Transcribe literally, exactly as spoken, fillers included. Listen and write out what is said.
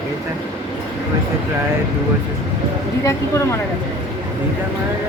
এটা হয়েছে প্রায় দু বছর। দিদা কি করে মারা গেছে? দিদা মারা।